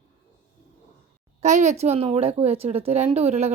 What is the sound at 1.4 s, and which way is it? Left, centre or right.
A woman's voice, right.